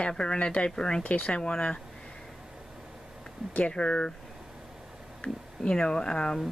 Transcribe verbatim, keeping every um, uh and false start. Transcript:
Have her in a diaper in case I want to get her, you know, um,